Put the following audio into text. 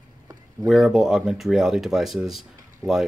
Wearable augmented reality devices like